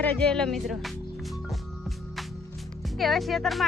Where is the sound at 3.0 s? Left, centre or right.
Centre.